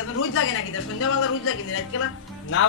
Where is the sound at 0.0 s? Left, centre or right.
Left.